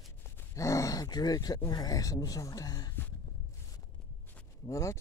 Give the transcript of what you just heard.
Ah, I dread cutting grass in the summertime. But I